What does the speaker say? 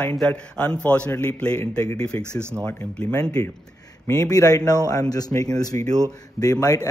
That unfortunately play integrity fix is not implemented. Maybe right now I'm just making this video, they might